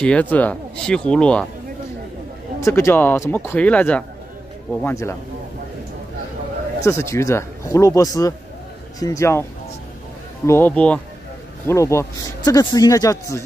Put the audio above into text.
茄子、西葫芦，这个叫什么葵来着？我忘记了。这是橘子、胡萝卜丝、青椒、萝卜、胡萝卜，这个是应该叫紫。